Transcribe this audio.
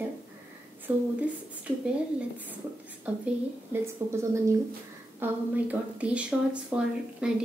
So this is to wear. Let's put this away. Let's focus on the new. I got these shorts for 99.